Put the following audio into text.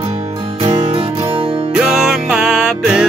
You're my best.